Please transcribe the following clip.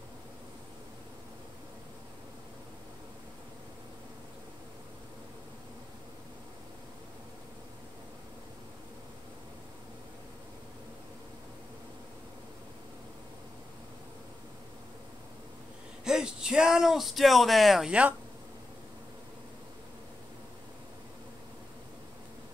His channel's still there, yep.